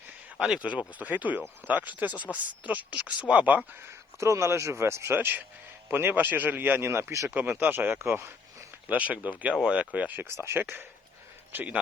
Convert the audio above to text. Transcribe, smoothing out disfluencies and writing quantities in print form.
A niektórzy po prostu hejtują, tak? Czy to jest osoba troszkę słaba, którą należy wesprzeć, ponieważ jeżeli ja nie napiszę komentarza jako Leszek Dowgiałło, jako Jasiek Stasiek, czy inaczej.